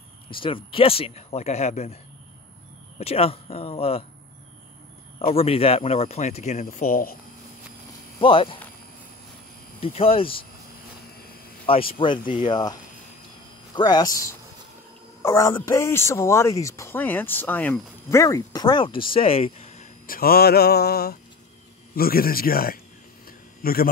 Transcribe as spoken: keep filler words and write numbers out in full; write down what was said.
instead of guessing like I have been. But you know, I'll, uh, I'll remedy that whenever I plant again in the fall. But because I spread the uh, grass around the base of a lot of these plants, I am very proud to say, ta-da! Look at this guy. Look at my